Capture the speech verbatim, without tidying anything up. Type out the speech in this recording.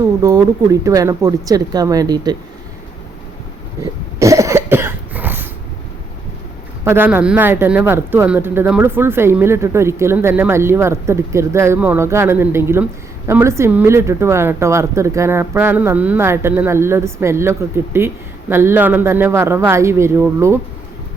ചൂടോട് കൂടിയിട്ട് വേണം പൊടിച്ചെടുക്കാൻ വേണ്ടിയിട്ട്. അപ്പോൾ അതാ നന്നായിട്ട് തന്നെ വറുത്ത് വന്നിട്ടുണ്ട്. നമ്മൾ ഫുൾ ഫ്ലെയിമിലിട്ടിട്ട് ഒരിക്കലും തന്നെ മല്ലി വറുത്തെടുക്കരുത്. അത് മുളകാണെന്നുണ്ടെങ്കിലും നമ്മൾ സിമ്മിലിട്ടിട്ട് വേണം കേട്ടോ വറുത്തെടുക്കാൻ. അപ്പോഴാണ് നന്നായിട്ട് തന്നെ നല്ലൊരു സ്മെല്ലൊക്കെ കിട്ടി നല്ലോണം തന്നെ വറവായി വരുള്ളൂ.